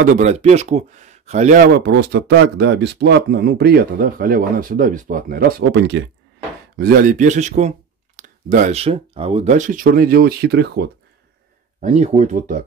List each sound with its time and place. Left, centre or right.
0.0 s speech: right
11.8 s speech: right